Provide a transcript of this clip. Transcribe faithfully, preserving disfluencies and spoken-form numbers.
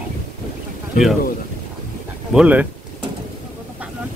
Iya. Boleh.